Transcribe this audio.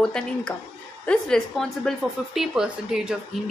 And income. Is responsible for 50% of